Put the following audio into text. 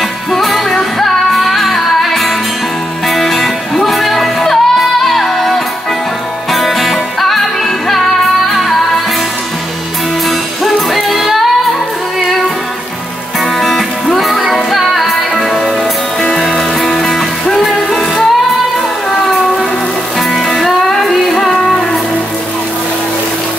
Who will fight? Who will fall far behind? Who will love you? Who will fight? Who will fall far behind?